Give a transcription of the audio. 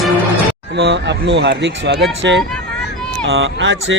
આપનું હાર્દિક સ્વાગત છે. આ છે.